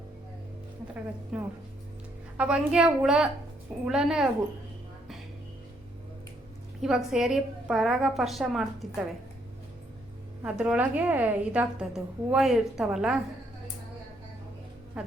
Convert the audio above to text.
ಅದ್ರಾಗ ನೋಡು, ಅವು ಹಂಗೆ ಹುಳನೇ ಅವು. ಇವಾಗ ಸೇರಿ ಪರಾಗಸ್ಪರ್ಶ ಮಾಡ್ತಿರ್ತವೆ. ಅದರೊಳಗೆ ಇದಾಗ್ತದೆ, ಹೂವು ಇರ್ತಾವಲ್ಲ.